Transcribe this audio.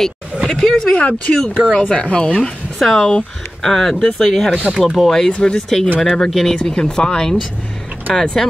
It appears we have two girls at home. So this lady had a couple of boys. We're just taking whatever guineas we can find. Sam